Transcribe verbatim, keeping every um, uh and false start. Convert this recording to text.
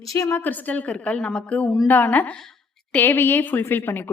நிச்சயமாக கிறிஸ்டல் கற்கள் நமக்கு உண்டான தேவையை ஃபுல்ஃபில் பண்ணி.